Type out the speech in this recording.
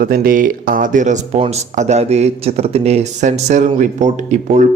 ചിത്രത്തിന്റെ ആദ്യ റെസ്പോൺസ്, അതായത് ചിത്രത്തിന്റെ സെൻസറിംഗ് റിപ്പോർട്ട് ഇപ്പോൾ